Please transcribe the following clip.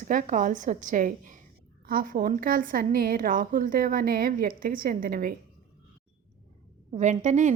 Calls వచ్చాయి. ఆ phone calls అన్నీ రాహుల్ దేవ్ అనే వ్యక్తికి చెందినవి. వెంటనే.